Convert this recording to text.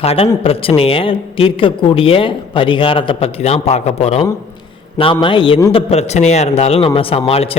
கடன் பிரச்சனையை தீர்க்கக்கூடிய பரிகாரத்தை பற்றி தான் பார்க்க போகிறோம். நாம் எந்த பிரச்சனையாக இருந்தாலும் நம்ம சமாளிச்சிடலாம்.